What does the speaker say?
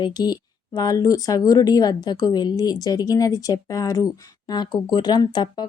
వాళ్ళు సగరుడి వద్దకు వెళ్ళి జరిగినది చెప్పారు. నాకు గుర్రం తప్ప.